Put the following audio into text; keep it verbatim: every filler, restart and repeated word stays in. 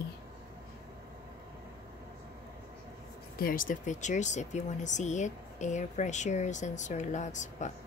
There's the features if you wanna see it. Air pressure, sensor locks,